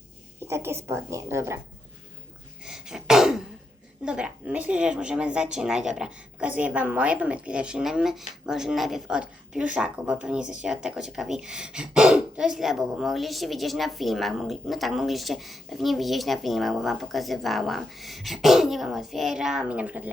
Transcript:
I takie spodnie. Dobra. Dobra, myślę, że już możemy zaczynać. Dobra, pokazuję Wam moje pamiątki. Zaczynamy może najpierw od pluszaku, bo pewnie jesteście od tego ciekawi. To jest Labubu, mogliście widzieć na filmach. No tak, mogliście pewnie widzieć na filmach, bo Wam pokazywałam. Nie wam otwieram i na przykład.